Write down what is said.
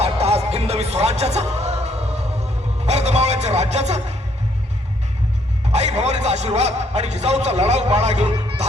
अट्टहास हिंदवी स्वराज्याचा, भरतमावळ्यांच्या राज्याचा, आई भवानीचा आशीर्वाद आणि जिजाऊचा लढाऊ बाणा घेऊन.